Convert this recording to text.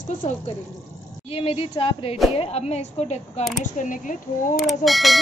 इसको सर्व करेंगे। ये मेरी चाप रेडी है। अब मैं इसको गार्निश करने के लिए थोड़ा सा ऊपर से।